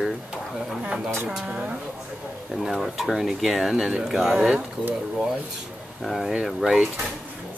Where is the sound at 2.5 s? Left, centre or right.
Centre.